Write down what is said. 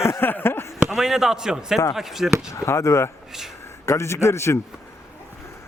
Ama yine de atıyorum. Senin takipçilerin için. Hadi be. Kalecikler için.